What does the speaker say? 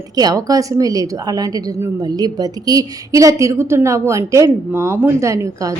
బతికే అవకాశమే లేదు. అలాంటిది నువ్వు మళ్ళీ బతికి ఇలా తిరుగుతున్నావు అంటే మామూలు దానివి కాదు.